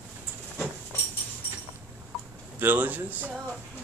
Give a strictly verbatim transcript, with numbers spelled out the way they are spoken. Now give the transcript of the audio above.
Villages?